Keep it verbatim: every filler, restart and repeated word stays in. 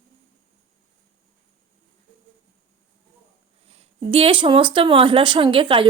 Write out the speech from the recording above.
দিয়ে সমস্ত মশলার সঙ্গে কাজু।